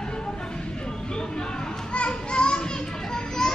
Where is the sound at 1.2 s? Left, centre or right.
Left.